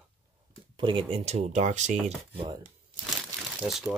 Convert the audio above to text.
putting it into Darkseid, but let's go.